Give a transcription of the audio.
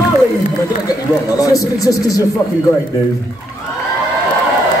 I mean, don't get me wrong, I like Just because you're fucking great, dude.